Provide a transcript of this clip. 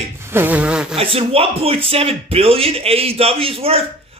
I said, 1.7 billion AEW's worth?